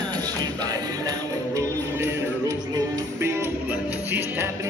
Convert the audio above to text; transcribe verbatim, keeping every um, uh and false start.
She's riding down the road in her Oldsmobile. She's tapping.